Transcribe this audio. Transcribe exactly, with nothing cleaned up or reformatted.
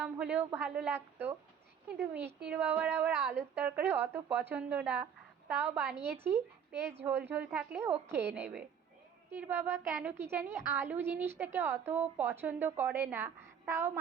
হলেও ভালো লাগতো, কিন্তু মিষ্টির বাবার আবার আলুর তরকারি অত পছন্দ না, তাও বানিয়েছি, বেশ ঝোল ঝোল থাকলে ও খেয়ে নেবে। মিষ্টির বাবা কেন কি জানি আলু জিনিসটাকে অত পছন্দ করে না, তাও।